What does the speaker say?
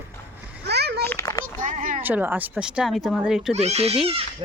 চলো আশপাশটা আমি তোমাদের একটু দেখিয়ে দিই।